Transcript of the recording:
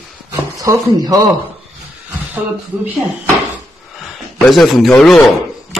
炒粉条，炒个土豆片，白菜粉条肉。